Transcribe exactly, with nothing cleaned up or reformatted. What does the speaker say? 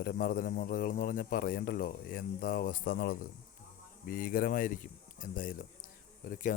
മർദ്ദന മുറകളെന്ന് പറഞ്ഞാൽ പറയണ്ടല്ലോ, എന്താ അവസ്ഥ എന്നുള്ളത്. ഭീകരമായിരിക്കും എന്തായാലും. ഒരു.